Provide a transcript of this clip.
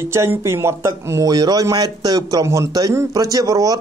ចេញពីមាត់ទឹក100ម៉ែត្រទើបក្រុមហ៊ុនទិញ។ ប្រជាពលរដ្ឋ